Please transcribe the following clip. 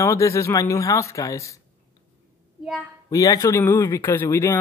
This is my new house, guys. Yeah. We actually moved because we didn't